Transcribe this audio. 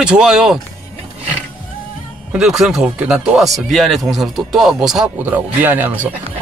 좋아요. 근데 그 사람 더 웃겨. 난 또 왔어. 미안해 동생도 또 뭐 사갖고 오더라고. 미안해 하면서.